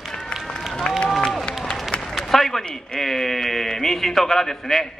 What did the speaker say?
最後に、民進党からですね、